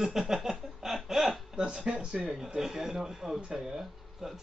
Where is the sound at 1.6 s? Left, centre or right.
Right.